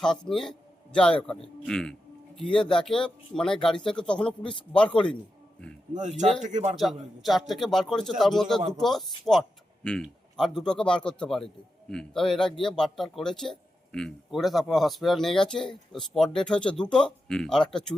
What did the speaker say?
হাত নিয়ে যায় ওখানে। গিয়ে দেখে মানে গাড়ি থেকে তখনও পুলিশ বার করেনি। চারটেকে বার করে। চারটেকে বার করেছে, তার মধ্যে দুটো স্পট, আর দুটোকে বার করতে পারেনি। তবে এরা গিয়ে বারটার করেছে, করে তারপর হসপিটাল নিয়ে গেছে। স্পট ডেট হয়েছে দুটো, আর একটা।